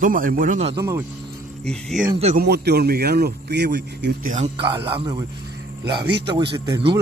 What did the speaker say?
Toma, en buena onda la toma, güey. Y siente cómo te hormiguean los pies, güey. Y te dan calambre, güey. La vista, güey, se te nubla.